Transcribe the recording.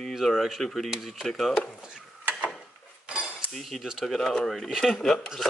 These are actually pretty easy to take out. See, he just took it out already. Yep, just